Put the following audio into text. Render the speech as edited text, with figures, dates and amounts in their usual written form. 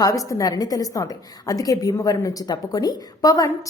భావిస్తున్నారని తెలుస్తోంది. అందుకే భీమవరం నుంచి తప్పుకొని పవన్.